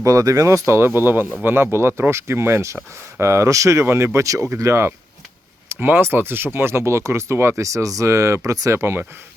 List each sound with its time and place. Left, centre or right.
0.0 s speech: right
0.7 s speech: right